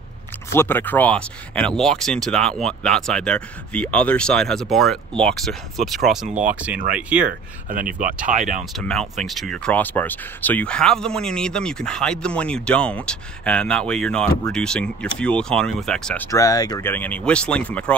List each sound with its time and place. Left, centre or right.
0.5 s speech: centre
7.7 s speech: right
8.7 s speech: centre